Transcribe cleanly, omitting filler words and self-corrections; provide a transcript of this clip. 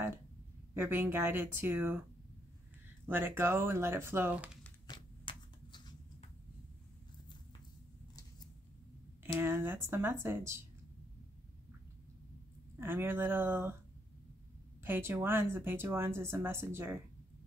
You're being guided to let it go and let it flow. And that's the message. I'm your little Page of Wands. The Page of Wands is a messenger.